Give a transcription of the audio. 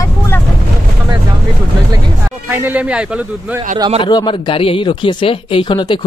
প্ৰথমে যাওঁ আমি দুধনৈত লাগি। ফাইনেলি আমি আহি পালো দুধনৈ আৰু আমাৰ গাড়ী আহি ৰখি আছে এইখনতে।